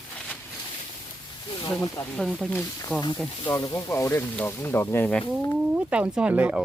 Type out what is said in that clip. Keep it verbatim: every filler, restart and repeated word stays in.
เบิ่งเบิ่งพ่อใหญ่กองกัน ดอกนี้ผมก็เอาเด่นดอกมันดอกใหญ่ไหม โอ้ยเต่าซ่อนเนาะ ก็เลยเอา